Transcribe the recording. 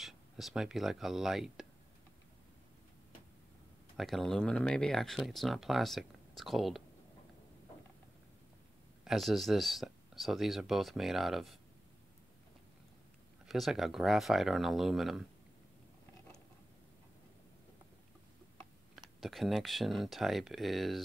This might be like a light, like an aluminum maybe. Actually, it's not plastic. It's cold. As is this. So these are both made out of, feels like a graphite or an aluminum. The connection type is